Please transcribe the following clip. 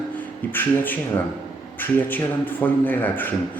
i przyjacielem, przyjacielem Twoim najlepszym.